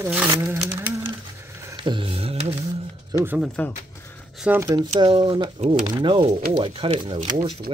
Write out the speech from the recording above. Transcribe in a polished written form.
Oh, something fell. Something fell. Oh, no. Oh, I cut it in the worst way.